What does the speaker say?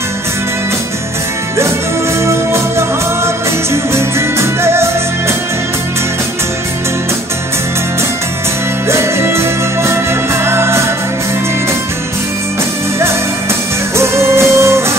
Let the rhythm of your heart lead you into the dance. Let the rhythm of your heart lead you to the beat. Yeah. Oh.